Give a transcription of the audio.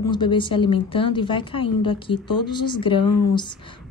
Alguns bebês se alimentando e vai caindo aqui todos os grãos,